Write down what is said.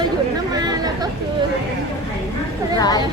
หยุดน้ำมาแล้วก็คือ ร้าย